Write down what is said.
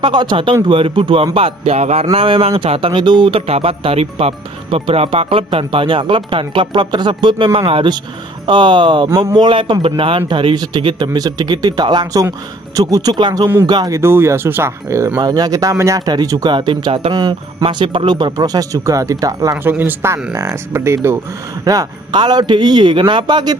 Kok Jateng 2024? Ya karena memang Jateng itu terdapat dari beberapa klub dan banyak klub, dan klub-klub tersebut memang harus memulai pembenahan dari sedikit demi sedikit, tidak langsung cukup-cukup langsung munggah gitu ya, susah. Ya, makanya kita menyadari juga tim Jateng masih perlu berproses juga, tidak langsung instan. Nah, seperti itu. Nah, kalau DIY kenapa kita